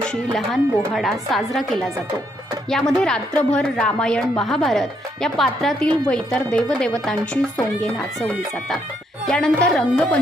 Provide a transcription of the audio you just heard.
लहान बोहाडा साजरा केला जातो. यामध्ये रात्रभर रामायण, महाभारत या पात्रातील व इतर देवदेवतांची सोंगे नाचवली जातात. यानंतर.